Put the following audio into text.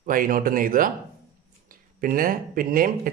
Y not എന്ന് എഴുതുക. പിന്നെയും.